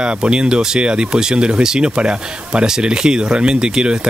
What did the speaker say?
poniéndose a disposición de los vecinos para ser elegidos. Realmente quiero destacar.